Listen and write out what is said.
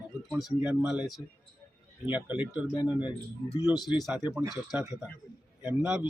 બાબત પણ સંજ્ઞાનમાં લે છે. અહીંયા કલેક્ટર બેન અને ડીડીઓ શ્રી સાથે પણ ચર્ચા થતાં એમના.